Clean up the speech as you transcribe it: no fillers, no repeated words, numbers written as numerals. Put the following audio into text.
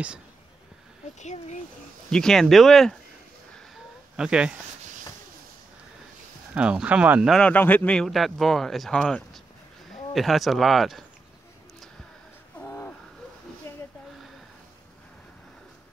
I can't make it. You can't do it? Okay. Oh, come on. No, no, don't hit me with that ball. It's hard. It hurts a lot. Oh, you can't get that either.